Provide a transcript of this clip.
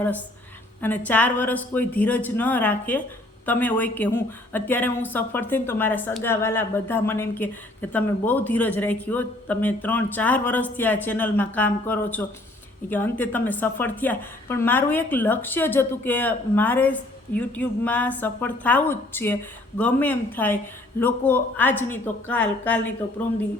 વર્ષ અને 4 વર્ષ કોઈ ધીરજ ન રાખે, તમે હોય કે હું. અત્યારે હું સફળ થઈને તો મારા સગાવાલા બધા મને એમ કે તમે બહુ ધીરજ રાખી હો, તમે 3-4 વર્ષથી આ ચેનલમાં કામ કરો છો, કે અંતે તમે સફળ થયા. પણ મારું એક લક્ષ્ય જ હતું કે મારે યુટ્યુબમાં સફળ થવું જ છે, ગમે એમ થાય. લોકો આજ નહીં તો કાલ, કાલ નહીં તો પરમદી.